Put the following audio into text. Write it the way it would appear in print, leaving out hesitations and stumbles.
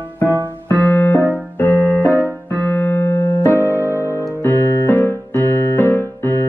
(no speech)